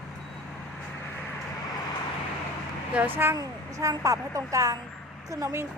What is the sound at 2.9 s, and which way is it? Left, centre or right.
Speech, right.